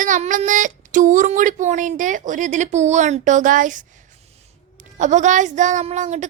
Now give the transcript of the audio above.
നമ്മളിന്ന് ടൂറും കൂടി പോണതിന്റെ ഒരു ഇതിൽ പോവുകയാണ് കേട്ടോ ഗായ്സ്. അപ്പോൾ ഗായ്സ് ഇതാ നമ്മൾ അങ്ങോട്ട്.